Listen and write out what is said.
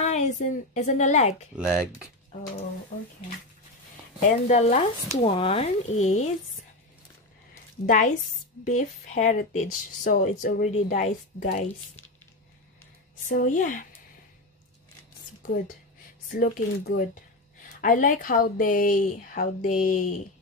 Is in the leg. Leg. Oh, okay. And the last one is diced beef heritage. So it's already diced, guys. So yeah, it's good. It's looking good. I like how they.